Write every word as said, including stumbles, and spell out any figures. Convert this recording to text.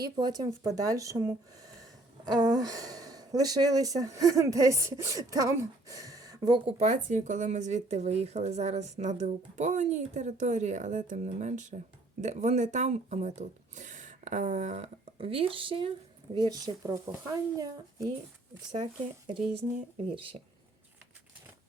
І потім в подальшому е, лишилися десь там в окупації, коли ми звідти виїхали. Зараз на деокупованій території, але тим не менше, де вони там, а ми тут. Е, вірші, вірші про кохання і всякі різні вірші.